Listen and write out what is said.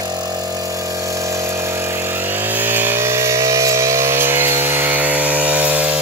(no speech)